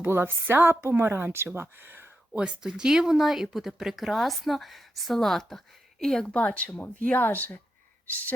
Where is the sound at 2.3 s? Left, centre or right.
Centre.